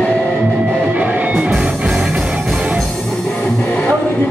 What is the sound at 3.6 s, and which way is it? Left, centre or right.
Music, left.